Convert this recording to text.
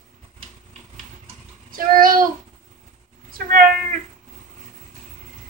Subaru! Subaru!